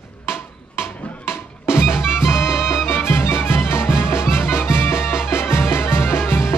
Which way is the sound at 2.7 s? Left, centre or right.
Left.